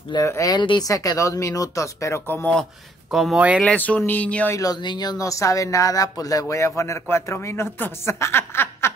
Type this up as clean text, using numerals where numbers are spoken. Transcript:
Él dice que 2 minutos, pero como él es un niño y los niños no saben nada, pues le voy a poner 4 minutos.